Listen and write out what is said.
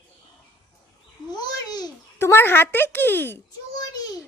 মুড়ি। তোমার হাতে কি? চুড়ি।